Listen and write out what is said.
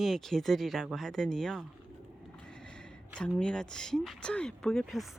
계절이라고 하더니요. 장미가 진짜 예쁘게 폈어요.